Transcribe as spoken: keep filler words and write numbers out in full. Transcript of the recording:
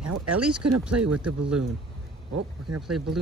Now Ellie's gonna play with the balloon. Oh, we're gonna play balloon.